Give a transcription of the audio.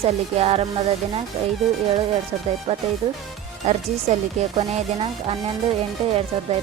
ಸಲ್ಲಿಕೆ ಆರಂಭದ ದಿನಾಂಕ 5/7/2025. ಅರ್ಜಿ ಸಲ್ಲಿಕೆ ಕೊನೆಯ ದಿನಾಂಕ 11/8.